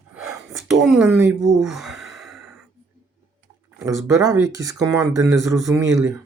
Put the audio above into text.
Втомлений був. Збирав якісь команди незрозумілі.